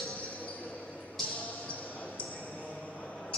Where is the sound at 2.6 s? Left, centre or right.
Left.